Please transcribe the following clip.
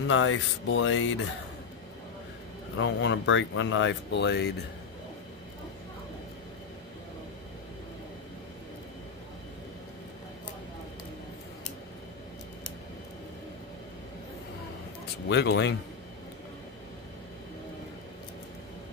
Knife blade. I don't want to break my knife blade. It's wiggling.